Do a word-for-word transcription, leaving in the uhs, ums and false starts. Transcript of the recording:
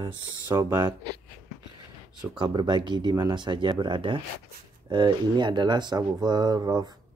Sobat suka berbagi di mana saja berada. Eh, ini adalah subwoofer